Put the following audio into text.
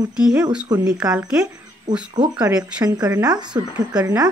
त्रुटि है उसको निकाल के उसको करेक्शन करना, शुद्ध करना।